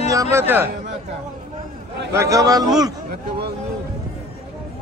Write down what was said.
Ni'mata. Laka val mulk.